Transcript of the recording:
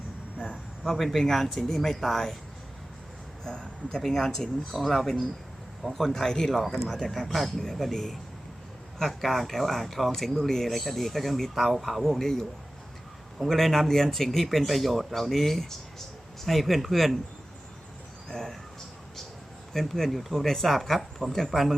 นะเพราะเป็นงานศิลป์ที่ไม่ตาย มันจะเป็นงานศิลป์ของเราเป็นของคนไทยที่หล่อกันมาจากทางภาคเหนือก็ดี ภาคกลางแถวอ่างทองสิงห์บุรีอะไรก็ดีก็ยังมีเตาเผาพวกนี้อยู่ ผมก็เลยนำเรียนสิ่งที่เป็นประโยชน์เหล่านี้ ให้เพื่อนๆ เพื่อนๆยูทูบได้ทราบครับ ผมช่างปานเมือง